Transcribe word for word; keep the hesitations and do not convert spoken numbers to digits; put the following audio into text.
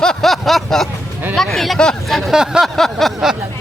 Lucky, lucky.